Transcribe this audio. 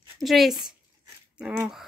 Джесси. Ох.